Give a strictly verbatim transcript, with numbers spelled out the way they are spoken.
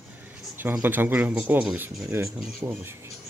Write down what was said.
지금 한번 장비를 한번 꼽아 보겠습니다. 예, 한번 꼽아 보십시오.